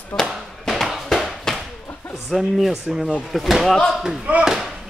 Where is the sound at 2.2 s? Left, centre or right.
Centre.